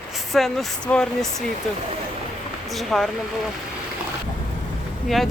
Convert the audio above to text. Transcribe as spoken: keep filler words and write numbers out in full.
Сцену створення світу. Дуже гарно було. Я